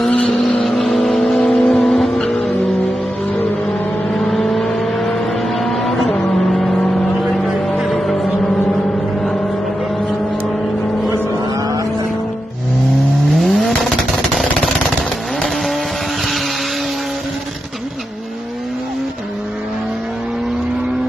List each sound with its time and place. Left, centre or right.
0.0 s vehicle: centre
0.3 s vehicle: centre
4.1 s vehicle: centre
7.6 s music: centre
13.3 s vehicle: centre
14.3 s a sound: centre